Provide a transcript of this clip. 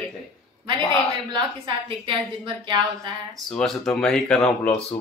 बने रहिए मेरे ब्लॉग के साथ, देखते हैं आज दिन भर क्या होता है। सुबह से तो मैं ही कर रहा हूँ ब्लॉग।